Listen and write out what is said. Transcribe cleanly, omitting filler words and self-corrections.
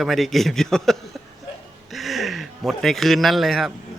ก็ไม่ได้กินครับ หมดในคืนนั้นเลยครับ